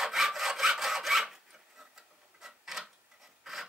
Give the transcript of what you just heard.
(no speech)